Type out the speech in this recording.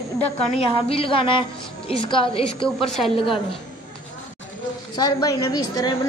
ढक्कन यहाँ भी लगाना है इसका, इसके ऊपर सेल लगा दें। सर भाई ने भी इस तरह।